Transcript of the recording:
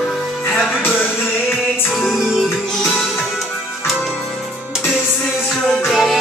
Happy birthday to you. This is your day.